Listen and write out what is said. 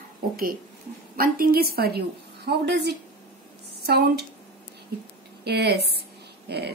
Okay, one thing is for you. How does it sound? Yes.